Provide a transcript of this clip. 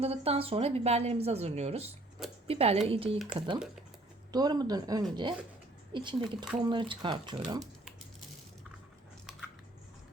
Doğradıktan sonra biberlerimizi hazırlıyoruz. Biberleri iyice yıkadım. Doğramadan önce içindeki tohumları çıkartıyorum.